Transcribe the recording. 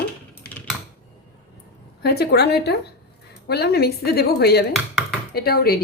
হয়েছে কোরানো। এটা বললাম না মিক্সিতে দেবো, হয়ে যাবে। এটাও রেডি।